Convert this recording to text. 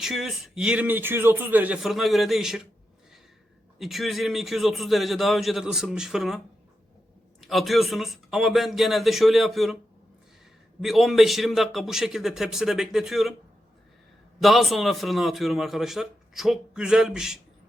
220-230 derece, fırına göre değişir. 220-230 derece daha önceden ısınmış fırına atıyorsunuz. Ama ben genelde şöyle yapıyorum. Bir 15-20 dakika bu şekilde tepside bekletiyorum. Daha sonra fırına atıyorum arkadaşlar. Çok güzel bir